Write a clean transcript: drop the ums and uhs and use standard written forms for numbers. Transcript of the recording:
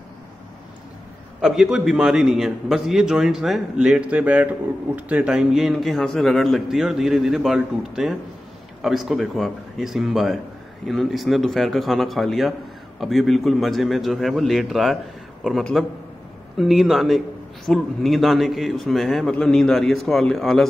अब ये कोई बीमारी नहीं है, बस ये जॉइंट्स हैं, लेटते बैठ उठते टाइम ये इनके यहाँ से रगड़ लगती है और धीरे धीरे बाल टूटते हैं। अब इसको देखो आप, ये सिम्बा है, इसने दोपहर का खाना खा लिया, अब ये बिल्कुल मज़े में जो है वो लेट रहा है और मतलब नींद आने, फुल नींद आने के उसमें है, मतलब नींद आ रही है इसको, आलस।